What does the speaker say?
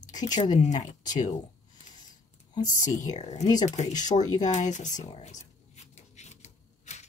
Creature of the Night, too. Let's see here. And these are pretty short, you guys. Let's see where it is.